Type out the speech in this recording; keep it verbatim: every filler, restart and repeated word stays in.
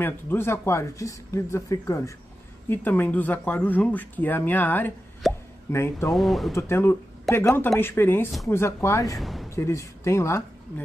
Dos aquários de ciclídeos africanos e também dos aquários jumbos, que é a minha área, né? Então eu tô tendo, pegando também experiências com os aquários que eles têm lá, né?